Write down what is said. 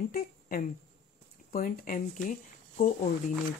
M, point M के coordinate.